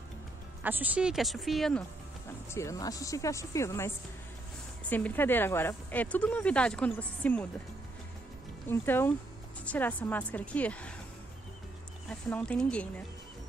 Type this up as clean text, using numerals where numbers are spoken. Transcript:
Acho chique, acho fino. Não, mentira, não acho chique, acho fino, mas sem brincadeira agora. É tudo novidade quando você se muda. Então, deixa eu tirar essa máscara aqui. Afinal não tem ninguém, né?